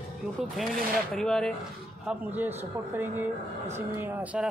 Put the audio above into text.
YouTube family मेरा परिवार है, आप मुझे सपोर्ट करेंगे ऐसी मैं आशा।